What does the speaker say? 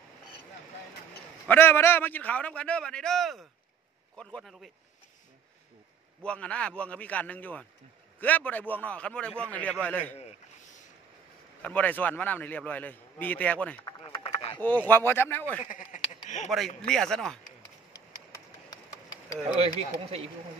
มาเด้อ มาเด้อ มากินข้าวนำกันเด้อ บัดนี้เด้อ คนๆ นะลูกพี่ บ่วงอะนะ บ่วงก็มีก้านหนึ่งอยู่ เกือบบ่ได้บ่วงเนาะ คันบ่ได้บ่วงนี่เรียบร้อยเลย คันบ่ได้ซ้อนมานำนี่เรียบร้อยเลย บีแตกบ่นี่ โอ้ ความบ่จำนะ โอ้ย บ่ได้เลียซะเนาะ เออ เอ้ย พี่คงใส่อีก พี่คงใส่